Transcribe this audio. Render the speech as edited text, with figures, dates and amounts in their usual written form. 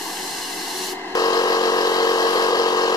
(no speech)